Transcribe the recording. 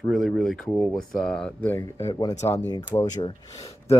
Really, really cool with when it's on the enclosure.